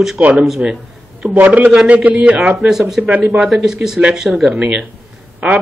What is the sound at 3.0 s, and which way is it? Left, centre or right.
Speech, right.